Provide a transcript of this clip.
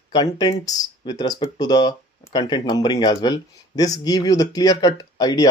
contents with respect to the content numbering as well. This give you the clear-cut idea.